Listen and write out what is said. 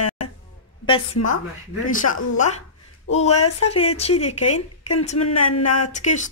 بسمه ان شاء الله. وصافي هادشي اللي كاين. كنتمنى ان تكيش.